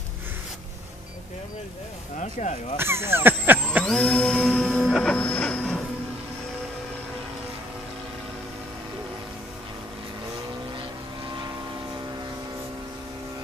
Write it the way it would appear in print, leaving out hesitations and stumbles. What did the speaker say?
Okay, I'm ready now. Okay, off we go.